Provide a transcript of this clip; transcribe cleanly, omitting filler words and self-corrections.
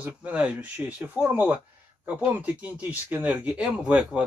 Запоминающаяся формула. Как помните, кинетическая энергия mv квадрат.